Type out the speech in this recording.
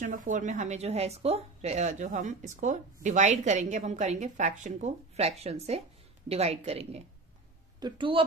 Number 4 में हमें जो है इसको जो हम इसको डिवाइड करेंगे, अब हम करेंगे फ्रैक्शन को फ्रैक्शन से डिवाइड करेंगे। तो 2।